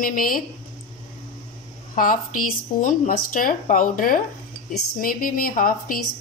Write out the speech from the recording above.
में मैं half teaspoon mustard powder, इसमें भी मैं हाफ टी।